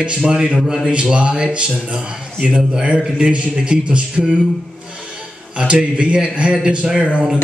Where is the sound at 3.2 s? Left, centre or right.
Right.